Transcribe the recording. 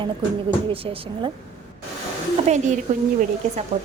കുഞ്ഞു കുഞ്ഞു വിശേഷങ്ങൾ. അപ്പോൾ എന്റെ ഈ ഒരു കുഞ്ഞു വീഡിയോയ്ക്ക് സപ്പോർട്ട്.